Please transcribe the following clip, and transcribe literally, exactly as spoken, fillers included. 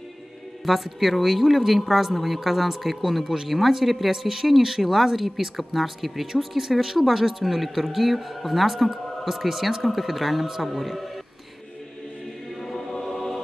двадцать первого июля, в день празднования Казанской иконы Божьей Матери, Преосвященнейший Лазарь, епископ Нарвский и Причудский, совершил божественную литургию в Нарвском Воскресенском кафедральном соборе.